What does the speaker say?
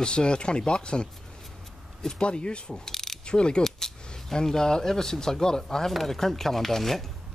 Was 20 bucks and it's bloody useful. It's really good. And ever since I got it, I haven't had a crimp come undone yet.